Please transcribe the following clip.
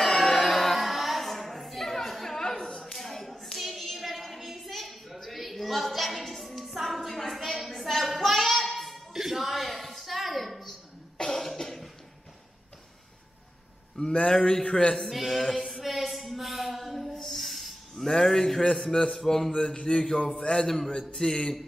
Yeah. Steve, are you ready for the music? Well, let me just Sam do his bit. So, quiet! Quiet. Silence. Merry Christmas. Merry Christmas. Merry Christmas from the Duke of Edinburgh team.